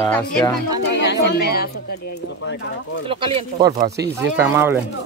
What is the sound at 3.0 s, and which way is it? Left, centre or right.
Speech, centre.